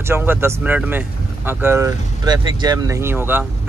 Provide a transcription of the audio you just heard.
जाऊँगा 10 मिनट में अगर ट्रैफिक जैम नहीं होगा।